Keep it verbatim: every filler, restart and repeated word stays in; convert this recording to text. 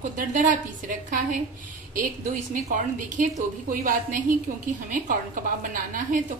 को दरदरा पीस रखा है। एक दो इसमें कॉर्न दिखे तो भी कोई बात नहीं, क्योंकि हमें कॉर्न कबाब बनाना है तो।